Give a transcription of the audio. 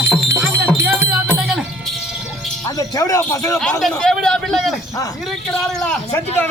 அந்த தேவடியா பிள்ளைகள், அந்த தேவடியா பசங்க பார்க்கணும். அந்த தேவடியா பிள்ளைகள் இருக்கிறார்களா? செத்துட்டாங்க.